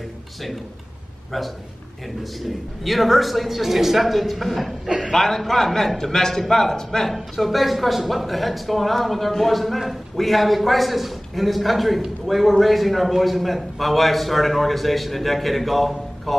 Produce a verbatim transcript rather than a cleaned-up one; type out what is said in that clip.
Single resident in this state. Universally, it's just accepted, it's men. Violent crime, men. Domestic violence, men. So it begs the question, what the heck's going on with our boys and men? We have a crisis in this country, the way we're raising our boys and men. My wife started an organization a decade ago called